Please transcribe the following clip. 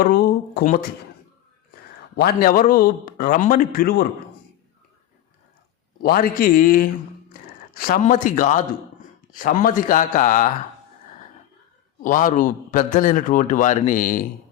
కుమతి. వారిని ఎవరు రమ్మని పిలువరు. వారికి సమ్మతి కాదు. సమ్మతి కాక వారు పెద్దలైనటువంటి వారిని.